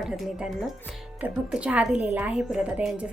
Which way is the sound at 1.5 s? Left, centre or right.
Centre.